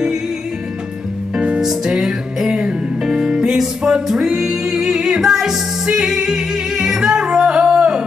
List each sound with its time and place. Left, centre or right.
1.3 s music: right